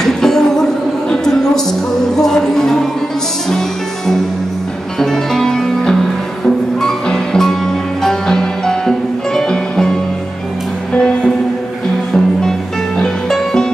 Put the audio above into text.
El peor de los calvarios.